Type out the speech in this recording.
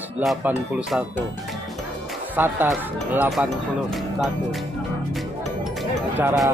81 Satas 81 acara.